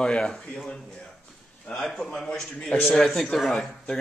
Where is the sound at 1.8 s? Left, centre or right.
Centre.